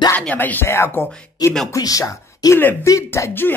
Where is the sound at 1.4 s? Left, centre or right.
Left.